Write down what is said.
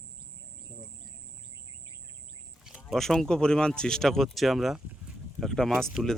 অসংখ্য পরিমাণ চেষ্টা করছি আমরা একটা মাছ তুলে।